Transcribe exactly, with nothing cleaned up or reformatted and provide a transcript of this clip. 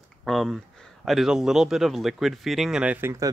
Um, I did a little bit of liquid feeding, and I think that